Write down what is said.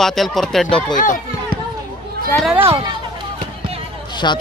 Battle for third daw po ito. Shout out. Shout